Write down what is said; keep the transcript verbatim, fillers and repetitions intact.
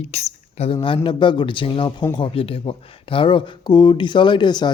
ဒါဆိုငါနှစ်ပတ်ကိုတစ်ချိန်လောက်ဖုန်းခေါ်ဖြစ်တယ်ပေါ့။ဒါကတော့ကိုယ်တည်ဆောက်လိုက်တဲ့စာ